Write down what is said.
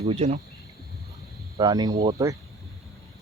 Dyan, no? Running water.